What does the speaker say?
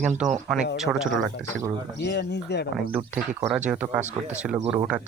কিন্তু অনেক ছোট ছোট লাগতেছে গরুগুলো, অনেক দূর থেকে করা, যেহেতু কাজ করতেছিল গরু ওঠা।